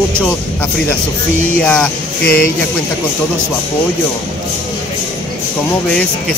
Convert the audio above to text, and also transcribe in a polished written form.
Mucho a Frida Sofía, que ella cuenta con todo su apoyo. ¿Cómo ves que